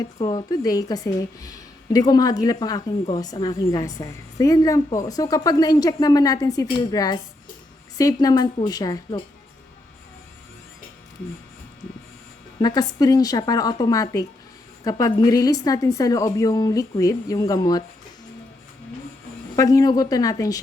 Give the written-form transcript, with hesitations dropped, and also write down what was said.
Ko today kasi hindi ko mahagilap ang aking gauze, ang aking gasa. So, yan lang po. So, kapag na-inject naman natin si Philgrass, safe naman po siya. Look. Nakaspring siya para automatic. Kapag nirelease natin sa loob yung liquid, yung gamot, pag hinugutan natin siya,